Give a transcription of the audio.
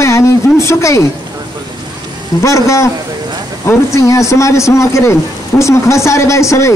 हामी जुनसुकै वर्गहरू चाहिँ यहाँ समावेश हुन के अरे उसमा खसारे बाहेक सबै।